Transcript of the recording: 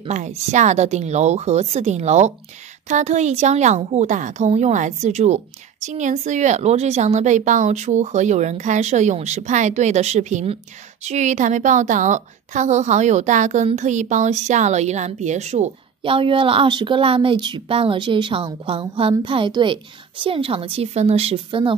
买下的顶楼和次顶楼，他特意将两户打通，用来自住。今年4月，罗志祥呢被爆出和友人开设泳池派对的视频。据台媒报道，他和好友大根特意包下了宜兰别墅，邀约了20个辣妹举办了这场狂欢派对，现场的气氛呢十分的。